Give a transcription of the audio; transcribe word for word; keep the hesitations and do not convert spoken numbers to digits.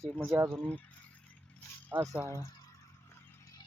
म्हणजे अजून असं आहे.